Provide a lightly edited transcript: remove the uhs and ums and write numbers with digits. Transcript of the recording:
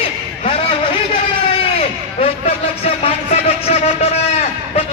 हरा वही करणार नाही. कोणतं लक्ष माणसापेक्षा मोठं नाही, पण.